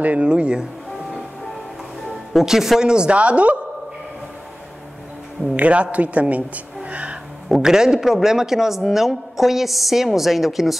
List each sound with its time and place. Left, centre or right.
0.0 s speech: right
0.3 s music: centre
2.3 s a man's voice: centre
2.9 s speech: right
5.6 s speech: right
7.4 s a man's voice: centre